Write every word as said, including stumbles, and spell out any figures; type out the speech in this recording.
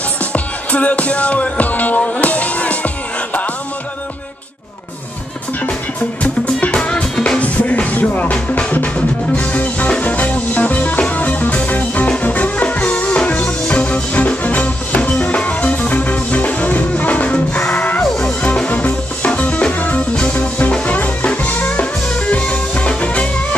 Till I can't wait no more. I'm gonna make you. Stay strong.